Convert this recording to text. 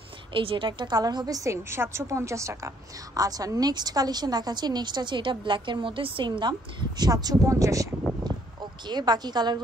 এই যে এটা একটা কালার হবে, সেম 750 টাকা। আচ্ছা, নেক্সট কালেকশন দেখাচ্ছি। নেক্সট আছে এটা ব্ল্যাকের মধ্যে, সেম দাম 750-এ। ওকে, বাকি কালার।